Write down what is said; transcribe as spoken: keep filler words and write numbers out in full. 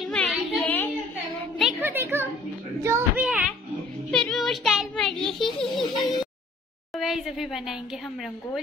देखो देखो जो भी है फिर भी वो स्टाइल मारी है। गाइस अभी बनाएंगे हम रंगोली।